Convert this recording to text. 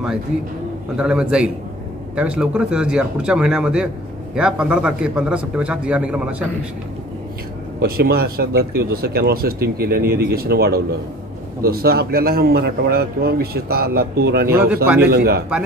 माहिती मंत्रालयामध्ये जाईल. त्यावेळेस लवकरच त्याचा GR पुढच्या महिन्यामध्ये ह्या 15 तारखे 15 सप्टेंबरच्या GR निघेल मला अशी अपेक्षा आहे. पश्चिम महाराष्ट्रात धरतीवर जसं कॅनॉल सिस्टीम केली आणि इरिगेशन वाढवलं, तसं आपल्याला ह्या मराठवाडा किंवा विशेषतः लातूर आणि मुळात ते औसा, निलंगा. पाण्याची.